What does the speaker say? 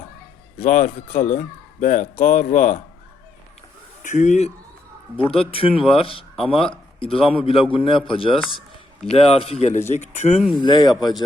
Ra harfi kalın. B, K, Ra. Tü, burada tün var ama idgamı bilagunne yapacağız. L harfi gelecek. Tün L yapacağız.